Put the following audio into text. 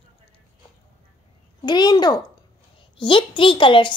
Green दो। ये 3 colours.